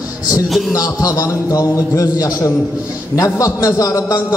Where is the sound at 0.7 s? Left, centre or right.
Left.